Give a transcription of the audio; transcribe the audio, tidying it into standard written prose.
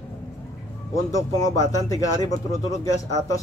Untuk pengobatan 3 hari berturut-turut guys, atau